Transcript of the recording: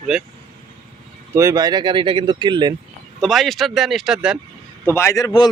তো এই বাইরে গাড়িটা কিন্তু কিনলেন। তো ভাই স্টার্ট দেন, স্টার্ট দেন। তো ভাইদের বল।